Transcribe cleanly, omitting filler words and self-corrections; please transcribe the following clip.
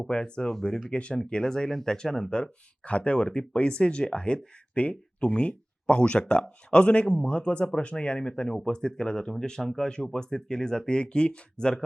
रुपयाचं व्हेरिफिकेशन केलं जाईल आणि त्याच्यानंतर खात्यावरती पैसे जे आहेत ते तुम्ही पाहू शकता. अजून एक महत्त्वाचा प्रश्न या निमित्ताने उपस्थित केला जातो, म्हणजे शंका अशी उपस्थित केली जाते की जर का